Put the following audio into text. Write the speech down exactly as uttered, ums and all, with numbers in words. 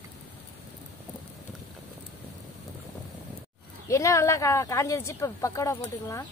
எண்ணெய் நல்லா கா காஞ்சிருச்சு. இப்போ பக்கோடா போட்டுக்கலாம்.